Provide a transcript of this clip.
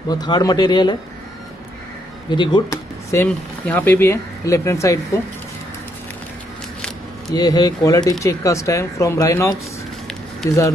बहुत hard material है, very good. Same यहाँ पे भी है left hand side को। ये है क्वालिटी चेक का stamp from Rynox. These are.